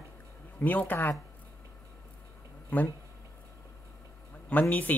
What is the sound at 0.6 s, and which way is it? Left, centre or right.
Speech, left.